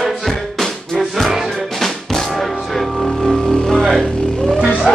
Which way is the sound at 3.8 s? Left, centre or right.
Centre.